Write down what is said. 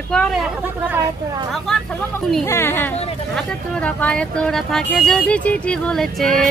করে হাতে তোরা পায়ে তোরা, হাতে তোরা পায়ে তোরা থাকে যদি চিঠি বলেছে।